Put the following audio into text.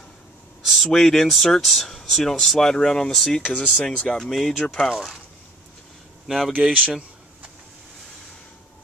Suede inserts so you don't slide around on the seat, because this thing's got major power. Navigation.